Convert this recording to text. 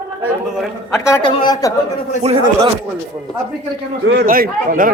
আটকান, আটকান, আটকান। পুলিশে দেবো, দাঁড়ান। আপনি কেন? এই, দাঁড়ান।